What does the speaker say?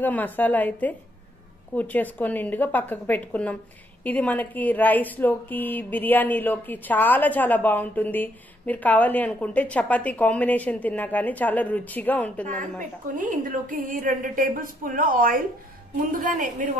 మసాలా అయితే కూర్చేసుకొని నిండుగా పక్కకు పెట్టుకున్నాం. ఇది మనకి రైస్లోకి, బిర్యానీలోకి చాలా చాలా బాగుంటుంది. మీరు కావాలి అనుకుంటే చపాతీ కాంబినేషన్ తిన్నా కానీ చాలా రుచిగా ఉంటుంది అన్నమాట. పెట్టుకుని ఇందులోకి 2 టేబుల్ స్పూన్ల ఆయిల్, ముందుగానే మీరు